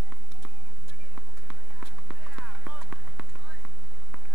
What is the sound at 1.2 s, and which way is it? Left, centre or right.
Run, centre.